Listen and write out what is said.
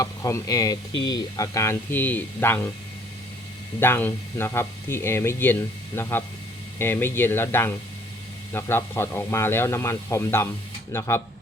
คอมแอร์ที่อาการที่ดัง ดังนะครับ ที่แอร์ไม่เย็นนะครับแอร์ไม่เย็นแล้วดัง นะครับ ถอดออกมาแล้วน้ำมันคอมดำนะครับ